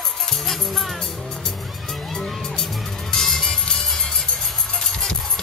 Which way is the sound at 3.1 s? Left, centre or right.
Centre.